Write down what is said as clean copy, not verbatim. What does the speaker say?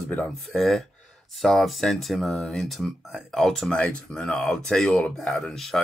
A bit unfair. So I've sent him an ultimatum, and I'll tell you all about it and show